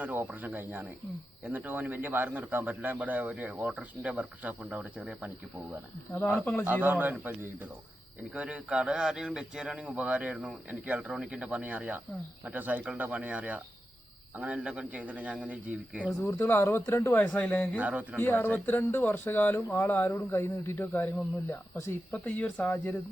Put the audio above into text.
ഒരു ഓപ്പറേഷൻ കഴിഞ്ഞാണ്. എന്നിട്ട് ഓന് വലിയ ഭാരം എടുക്കാൻ പറ്റില്ല. ഇവിടെ ഒരു ഓട്ടോറിക്ഷന്റെ വർക്ക് ഷോപ്പ് ഉണ്ട്, അവിടെ ചെറിയ പണിക്ക് പോവുകയാണ്. അതാണ് ഇപ്പം നിങ്ങളെ ജീവിതം. അതാണ് ഇപ്പം ജീവിതം. എനിക്കൊരു കട ആരെങ്കിലും വെച്ച് തരാണെങ്കിൽ ഉപകാരമായിരുന്നു. എനിക്ക് ഇലക്ട്രോണിക്കിന്റെ പണി അറിയാം, മറ്റേ സൈക്കിളിന്റെ പണി അറിയാം. അങ്ങനെ എല്ലാം ചെയ്തിട്ട് ഞാൻ അങ്ങനെ ജീവിക്കുകയായിരുന്നു. സുഹൃത്തുക്കൾ, 62 വയസ്സായില്ലേ നിങ്ങൾക്ക്? 62. ഈ 62 വർഷകാലം ആൾ ആരോടും കൈ നീട്ടിയിട്ടോ കാര്യങ്ങളൊന്നുമില്ല. പക്ഷെ ഇപ്പത്തെ ഈ ഒരു സാഹചര്യം.